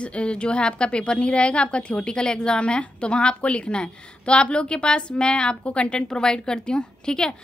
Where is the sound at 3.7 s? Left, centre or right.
Left.